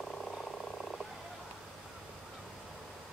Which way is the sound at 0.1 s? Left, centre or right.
Centre.